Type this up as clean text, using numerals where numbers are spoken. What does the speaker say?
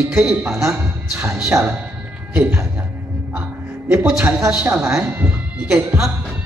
你可以把它采下来，可以采下来啊。你不采它下来，你可以啪。